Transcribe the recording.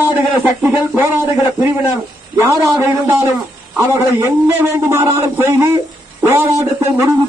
போராடுகிற சக்திகள், போராடுகிற பிரிவினர் யாராக இருந்தாலும் அவர்களை என்ன வேண்டுமானாலும் செய்து போராட்டத்தை முடிவு.